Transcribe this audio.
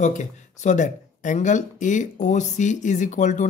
Okay, so that angle AOC is equal to.